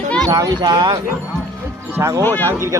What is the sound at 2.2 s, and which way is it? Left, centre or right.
Speech, left.